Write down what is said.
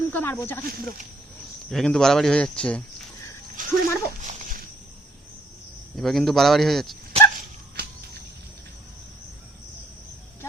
মুখে মারবো, যা এখান থেকে বেরো। এবার কিন্তু বাড়াবাড়ি হয়ে যাচ্ছে। ছুঁড়ে মারবো। এবার কিন্তু বাড়াবাড়ি হয়ে যাচ্ছে।